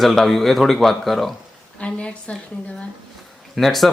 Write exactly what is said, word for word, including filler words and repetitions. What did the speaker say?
Result આવ્યું એ થોડીક વાત કરો. આ નેટ સર્ફની દવા. નેટસર્ફ.